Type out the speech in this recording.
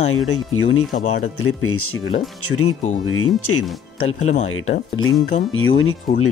നായയുടെ യോനി കവാടത്തിലെ പേശികൾ ചുരുങ്ങിപ്പോവുകയും ചെയ്യുന്നു. തൽഫലമായിട്ട് ലിംഗം യോനിക്കുള്ളിൽ.